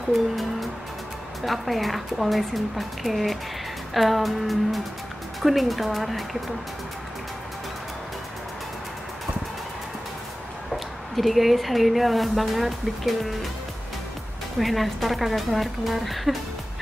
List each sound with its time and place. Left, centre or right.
1.4 s speech: centre
11.1 s speech: centre
14.6 s speech: centre